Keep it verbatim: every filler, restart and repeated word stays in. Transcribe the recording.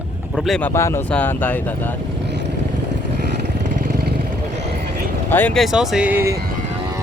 Ang problema, paano saan tayo dadaan? Ayun guys, oh, si.